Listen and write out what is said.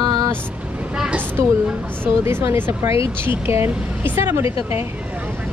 Stool. So this one is a fried chicken. Isa ra mo dito, te.